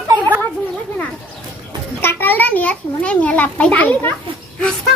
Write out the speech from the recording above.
লাগবে না, লাগবে না। কাঁঠালটা নিয়ে আসি, মনে হয় মেলা পাই।